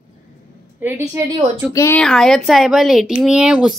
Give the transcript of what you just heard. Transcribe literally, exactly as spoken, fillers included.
Ready shady हो चुके हैं। आयत साहिबा लेटी हुई हैं।